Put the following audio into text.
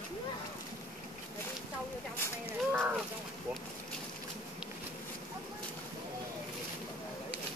Rồi đi sâu vô trong hay là đi ra ngoài? Ủa?